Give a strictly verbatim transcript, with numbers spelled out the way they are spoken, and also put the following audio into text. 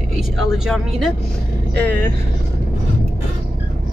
Alacağım yine. Ee,